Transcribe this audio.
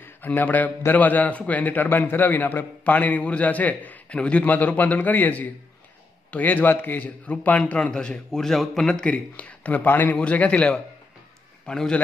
અને આપણે દરવાજા શું કહેવાય, એની ટર્બાઇન ફેરવીને આપણે પાણીની ઉર્જા છે એનું વિદ્યુતમાં તો રૂપાંતરણ કરીએ છીએ. તો એ જ વાત કહીએ છે, રૂપાંતરણ થશે, ઉર્જા ઉત્પન્ન નથી કરી. તમે પાણીની ઉર્જા ક્યાંથી લેવા? પાણી ઉર્જા.